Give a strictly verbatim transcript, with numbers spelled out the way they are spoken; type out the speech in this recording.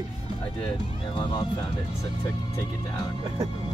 I did, and my mom found it and said, "Take it down."